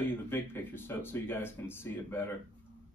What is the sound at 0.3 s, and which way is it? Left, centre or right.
Speech, centre.